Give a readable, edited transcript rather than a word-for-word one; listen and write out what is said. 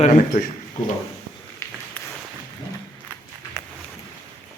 Ktoś kuwał.